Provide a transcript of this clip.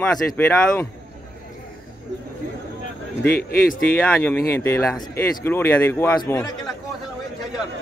Más esperado de este año, mi gente, las ex glorias del Guasmo.